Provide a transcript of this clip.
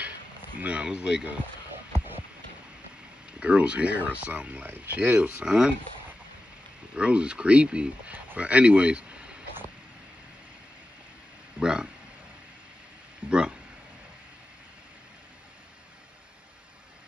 No, it was like a girl's hair or something. Like, chill, son. Girls is creepy. But anyways, bruh.